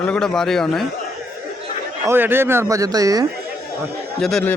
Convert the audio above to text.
ధరలు కూడా భారీగా ఉన్నాయి. అవు, ఎట్లా చెప్పినారు పా జత ఇవి? జత ఎట్లా?